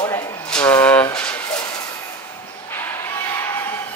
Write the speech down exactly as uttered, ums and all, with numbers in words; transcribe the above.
Ờ.